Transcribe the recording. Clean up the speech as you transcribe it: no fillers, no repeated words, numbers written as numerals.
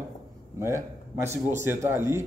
né? Mas se você está ali,